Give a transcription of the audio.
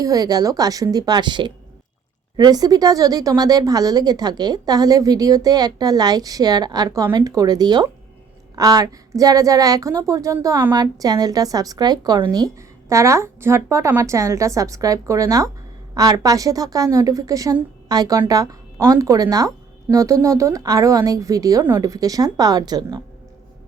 হয়ে গেল কাসুন্দি পার্শে। রেসিপিটা যদি তোমাদের ভালো লেগে থাকে তাহলে ভিডিওতে একটা লাইক, শেয়ার আর কমেন্ট করে দিও। আর যারা যারা এখনও পর্যন্ত আমার চ্যানেলটা সাবস্ক্রাইব করনি তারা ঝটপট আমার চ্যানেলটা সাবস্ক্রাইব করে নাও, আর পাশে থাকা নোটিফিকেশান আইকনটা অন করে নাও নতুন নতুন আরও অনেক ভিডিও নোটিফিকেশান পাওয়ার জন্য।